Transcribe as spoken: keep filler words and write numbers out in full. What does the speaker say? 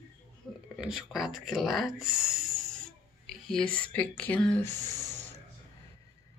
vinte e quatro quilates. E esses pequenos.